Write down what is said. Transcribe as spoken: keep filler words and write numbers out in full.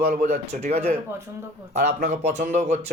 বোঝাচ্ছে, ঠিক আছে? পছন্দ করছে। আর আপনাকে পছন্দও করছে।